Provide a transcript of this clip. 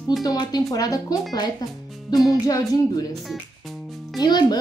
Disputam a temporada completa do Mundial de Endurance. Em Le Mans,